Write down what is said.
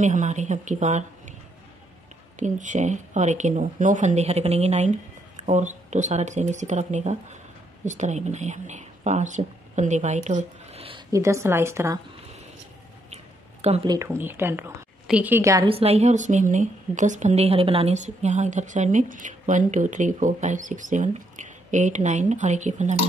में हमारे अब की बार 3 6 और 1 9, 9 फंदे हरे बनेंगे 9, और तो सारा डिजाइन इसी तरह बनेगा, इस तरह ही बनाए हमने। 5 फंदे वाइट और ये 10 सिलाई इस तरह कंप्लीट होंगी 10 रो। देखिए 11वीं सिलाई है और उसमें हमने 10 फंदे हरे बनाने से यहाँ इधर साइड में 1 2 3 4 5 6 7 8 9 और एक ही फंदा।